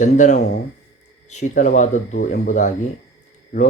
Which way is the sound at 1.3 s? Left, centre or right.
Left.